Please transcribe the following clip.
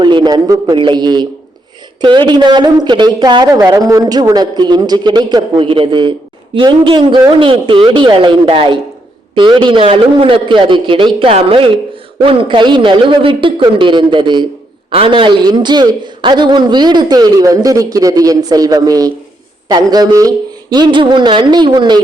என் அன்பு பிள்ளையே, தேடினாலும் கிடைக்காத வரம் ஒன்று உனக்கு இன்று கிடைக்கப் போகிறது. எங்கெங்கோ நீ தேடி அலைந்தாய். தேடினாலும் உனக்கு அது கிடைக்காமல் உன் கை நழுவ விட்டு கொண்டிருந்தது. ஆனால் இன்று அது உன் வீடு தேடி வந்திருக்கிறது. என் செல்வமே, தங்கமே, இன்று உன் அன்னை உன்னை